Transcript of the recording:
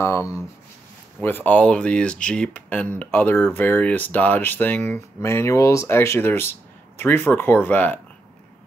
With all of these Jeep and other various Dodge thing manuals. Actually, there's 3 for Corvette.